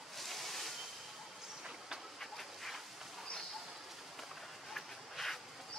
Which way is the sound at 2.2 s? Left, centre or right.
Centre.